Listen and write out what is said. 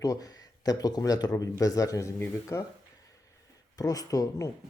То теплоакумулятор робить без верхнього змійовика. Просто, ну,